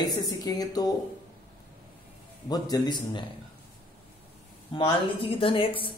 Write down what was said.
ऐसे सीखेंगे तो बहुत जल्दी समझ में आएगा। मान लीजिए कि धन x।